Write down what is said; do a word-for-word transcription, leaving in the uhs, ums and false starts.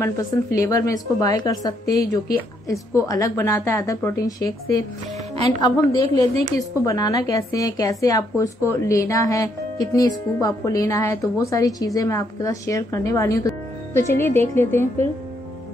मनपसंद फ्लेवर में इसको बाय कर सकते हैं, जो कि इसको अलग बनाता है other protein shake से। एंड अब हम देख लेते हैं कि इसको बनाना कैसे है, कैसे आपको इसको लेना है, कितनी स्कूप आपको लेना है, तो वो सारी चीज़ें मैं आपके साथ शेयर करने वाली हूँ। तो, तो चलिए देख लेते हैं फिर।